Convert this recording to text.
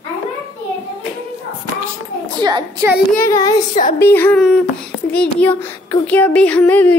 चलिए गाइस, अभी हम वीडियो, क्योंकि अभी हमें।